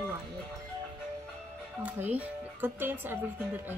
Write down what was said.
Wallet. Okay. It contains everything that I